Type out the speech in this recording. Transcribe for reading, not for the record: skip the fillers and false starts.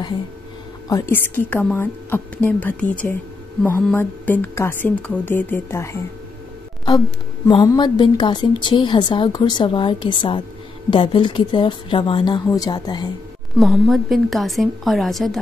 है और इसकी कमान अपने भतीजे मोहम्मद बिन कासिम को दे देता है। अब मोहम्मद बिन कासिम 6000 घुड़सवार के साथ डेबिल की तरफ रवाना हो जाता है। मोहम्मद बिन कासिम और राजा।